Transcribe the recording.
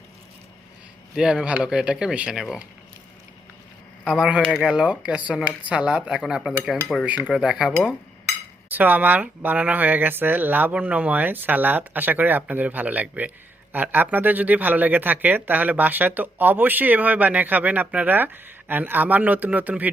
দিয়ে আমি ভালো করে এটাকে মিশিয়ে নেব। আমার হয়ে গেল ক্যাশনাট সালাদ। এখন আপনাদেরকে আমি পরিবেশন করে দেখাবো। সো আমার বানানো হয়ে গেছে লাবণ্যময় সালাদ। আশা করি আপনাদের ভালো লাগবে। আর আপনাদের যদি ভালো লেগে থাকে তাহলে বাসায় তো অবশ্যই এভাবে বানিয়ে খাবেন আপনারা। অ্যান্ড আমার নতুন নতুন ভিডিও।